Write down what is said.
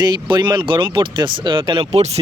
এই পরিমাণ গরম পড়তেছে কেন পড়ছে।